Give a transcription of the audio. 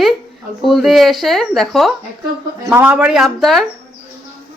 ফুল দিয়ে এসে দেখো মামা বাড়ি আবদার।